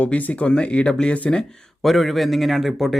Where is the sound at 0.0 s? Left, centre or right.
Left.